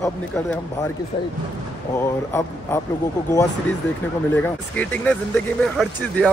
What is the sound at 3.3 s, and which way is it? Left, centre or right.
Speech, centre.